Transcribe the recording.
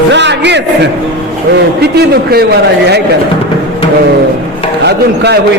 जागेच. हो, किती दुःख आहे महाराज, आहे का? हो. अजून काय होईल?